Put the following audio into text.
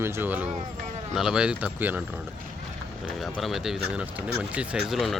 మించు వాళ్ళు 45 తక్కువ అని అంటున్నాడు. వ్యాపారం అయితే ఈ విధంగా నడుస్తుంది. మంచి సైజులో ఉన్నాడు.